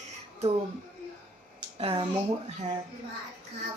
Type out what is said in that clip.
তো হ্যাঁ।